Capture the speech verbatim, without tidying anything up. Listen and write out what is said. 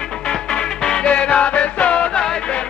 Llena de soda y